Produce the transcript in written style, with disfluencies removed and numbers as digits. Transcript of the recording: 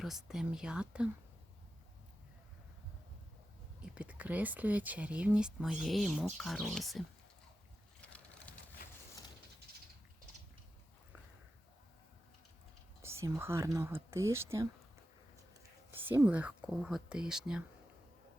Росте м'ята і підкреслює чарівність моєї мокарози. Всім гарного тижня, всім легкого тижня.